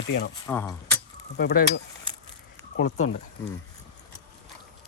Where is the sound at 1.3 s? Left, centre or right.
Left.